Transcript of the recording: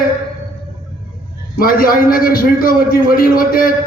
माझी आई नगरसेविका होती, वडील होते.